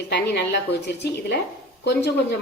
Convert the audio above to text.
தண்ணி நல்லா கொதிச்சிருச்சு. இதில் கொஞ்சம் கொஞ்சம்.